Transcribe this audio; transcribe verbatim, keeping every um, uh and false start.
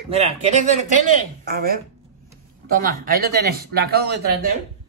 Mira, ¿querés ver tele? A ver. Toma, ahí lo tenés. Lo acabo de traer.